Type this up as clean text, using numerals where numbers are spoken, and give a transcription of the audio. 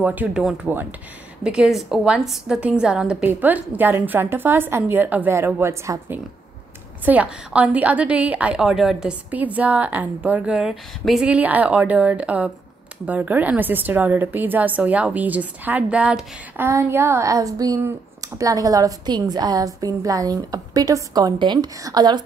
What you don't want. Because once the things are on the paper, they are in front of us and we are aware of what's happening. So yeah, on the other day, I ordered this pizza and burger. Basically, I ordered a burger and my sister ordered a pizza. So yeah, we just had that. And yeah, I've been planning a lot of things. I have been planning a bit of content, a lot of